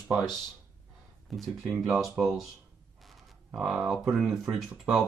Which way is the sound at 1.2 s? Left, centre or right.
Centre.